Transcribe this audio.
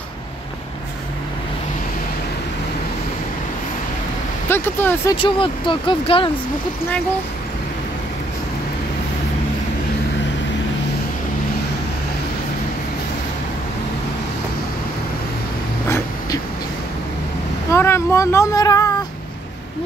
Тъй като не се чува такъв гаден звук от него. Моя номера.